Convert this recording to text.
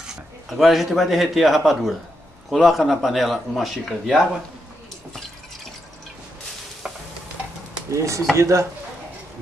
Agora a gente vai derreter a rapadura. Coloca na panela uma xícara de água. E em seguida